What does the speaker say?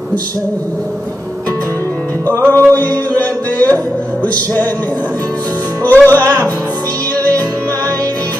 Beside me. Oh, you right there beside me. Oh, I'm feeling mighty.